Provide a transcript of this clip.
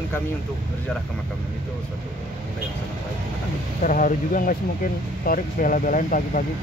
Kami untuk berziarah ke makam itu suatu nilai yang sangat baik. Terharu juga nggak sih mungkin Thoriq bela-belain pagi-pagi?